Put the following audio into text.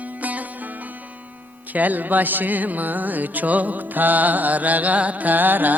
Kel başımı çok tara tara.